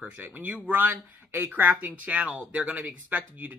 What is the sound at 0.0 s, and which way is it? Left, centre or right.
Speech, right.